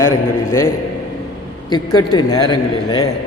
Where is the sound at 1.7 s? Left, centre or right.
Centre.